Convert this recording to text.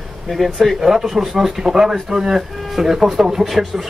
Mniej więcej ratusz ursynowski po prawej stronie powstał w 2006.